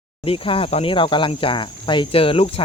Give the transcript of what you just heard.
ดีค่ะ ตอนนี้เรากำลังจะไปเจอลูกชาย